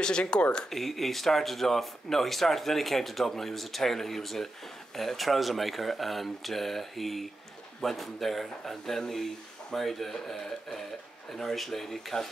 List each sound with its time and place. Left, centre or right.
0.0 s speech: left
0.7 s speech: centre